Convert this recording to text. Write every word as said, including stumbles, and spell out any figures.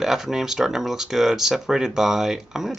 After name, start number looks good. Separated by, I'm gonna